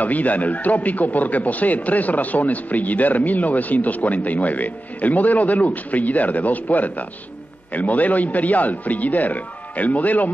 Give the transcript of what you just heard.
Vida en el trópico porque posee tres razones Frigidaire 1949. El modelo Deluxe Frigidaire de dos puertas. El modelo Imperial Frigidaire. El modelo